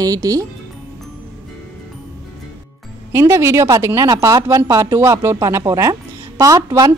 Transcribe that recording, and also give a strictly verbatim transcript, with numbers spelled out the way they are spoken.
eighty. இந்த video பார்த்தீங்கன்னா நான் part one part two upload பண்ண போகிறேன். Part one.